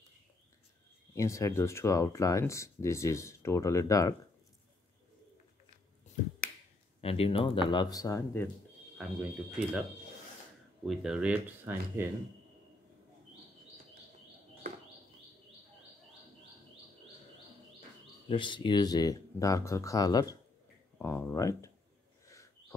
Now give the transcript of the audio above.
Inside those two outlines, this is totally dark, and you know the love sign that I'm going to fill up with the red sign pen. Let's use a darker color. All right.